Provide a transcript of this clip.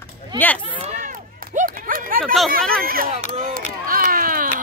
Yes. Go, go, run on.